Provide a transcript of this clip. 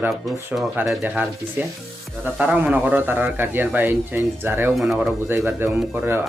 Proof সহকারে দেখার দিছে। তো তারাও মনে করো তারার গার্জিয়ান বা এইন সেইন যারেও মনে করো বুঝাইবার যে অমুকরে।